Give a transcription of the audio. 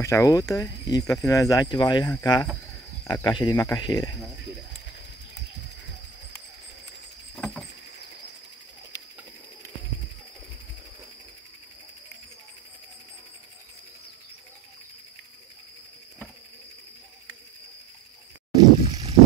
Mostrar outra e para finalizar a gente vai arrancar a caixa de macaxeira.